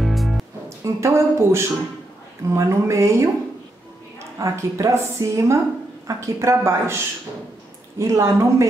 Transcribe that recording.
Então eu puxo uma no meio, aqui pra cima, aqui pra baixo. E lá no meio.